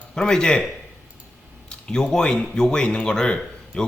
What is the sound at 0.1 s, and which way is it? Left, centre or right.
Speech, centre.